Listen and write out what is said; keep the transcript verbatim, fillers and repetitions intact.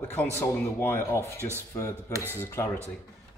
The console and the wire off just for the purposes of clarity.